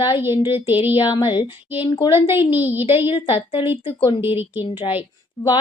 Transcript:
என்று தெரியாமல் என் குழந்தை நீ இடையில் தத்தளித்து கொண்டிருக்கின்றாய்.